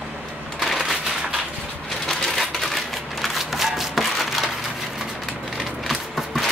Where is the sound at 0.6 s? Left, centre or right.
Centre.